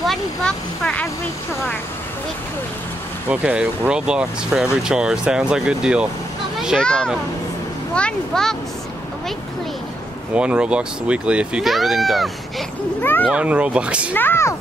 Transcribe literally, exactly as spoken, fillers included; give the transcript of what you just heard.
One buck for every chore, weekly. Okay, Robux for every chore. Sounds like a good deal. Shake no. on it. One bucks weekly. One Robux weekly if you no. get everything done. No. One Robux. No.